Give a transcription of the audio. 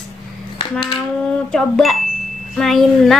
Mau coba mainan.